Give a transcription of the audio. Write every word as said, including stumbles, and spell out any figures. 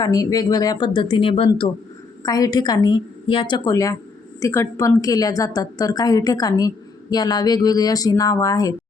आणि वेगवेगळ्या पद्धतीने बनतो. काही ठिकाणी या चकोल्या तिखट पण केल्या जातात, तर काही ठिकाणी याला वेगवेगळी अशी नावं आहेत.